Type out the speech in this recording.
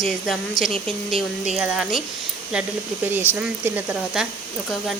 చేద్దాం, శనగపిండి ఉంది కదా అని లడ్డూలు ప్రిపేర్ చేసినాం. తిన్న తర్వాత ఒక గంట.